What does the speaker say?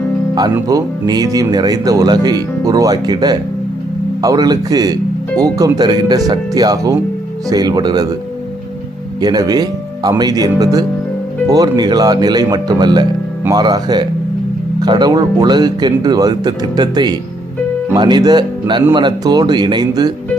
அன்பும் நீதியும் நிறைந்த உலகை உருவாக்கிட அவர்களுக்கு ஊக்கம் தருகின்ற சக்தியாகவும் செயல்படுகிறது. எனவே அமைதி என்பது போர் நிகழா நிலை மட்டுமல்ல, மாறாக கடவுள் உலகுக்கென்று வகுத்த திட்டத்தை மனித நன்மனத்தோடு இணைந்து.